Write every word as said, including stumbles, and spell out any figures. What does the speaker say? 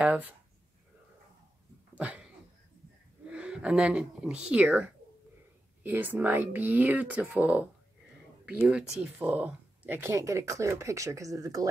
Have, and then in here is my beautiful, beautiful, I can't get a clear picture because of the glare.